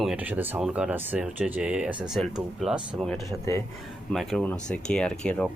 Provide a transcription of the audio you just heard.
এবং এটার সাথে সাউন্ড কার্ড আছে হচ্ছে যে SSL 2 plus, এবং এটার সাথে মাইক্রোফোন আছে KRK rock.